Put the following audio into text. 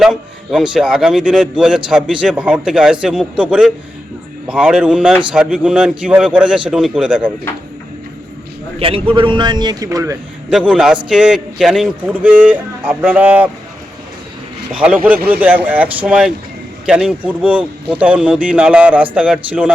এবং সে আগামী দিনে 2026-এ ভাঁড় থেকে আইএসএফ মুক্ত করে ভাঁড়ের উন্নয়ন, সার্বিক উন্নয়ন কীভাবে করা যায় সেটা উনি করে দেখাবে। কিন্তু ক্যানিং পূর্বের উন্নয়ন নিয়ে কি বলবেন? দেখুন, আজকে ক্যানিং পূর্বে আপনারা ভালো করে ঘুরে এক সময় ক্যানিং পূর্ব কোথাও নদী নালা রাস্তাঘাট ছিল না।